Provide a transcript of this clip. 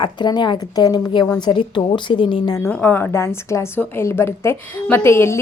ಹತ್ರನೇ ಆಗುತ್ತೆ. ನಿಮಗೆ ಒಂದ್ಸರಿ ತೋರಿಸಿದ್ದೀನಿ ನಾನು ಡ್ಯಾನ್ಸ್ ಕ್ಲಾಸು ಎಲ್ಲಿ ಬರುತ್ತೆ ಮತ್ತು ಎಲ್ಲಿ.